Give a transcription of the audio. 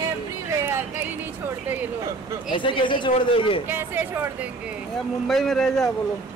Everywhere, कहीं नहीं छोड़ते ये लोग। ऐसे कैसे छोड़ देंगे? कैसे छोड़ देंगे? यार मुंबई में रह जाओ बोलो।